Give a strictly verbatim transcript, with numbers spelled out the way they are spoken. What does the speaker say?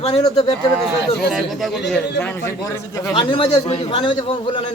পানি হলে তো ব্যাটটা পানির মাঝে পানির মাঝে ফুল।